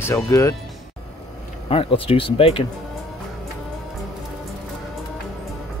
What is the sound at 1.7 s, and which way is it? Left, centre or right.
Speech, left.